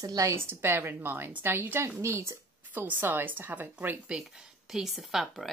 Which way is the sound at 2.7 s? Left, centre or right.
Right.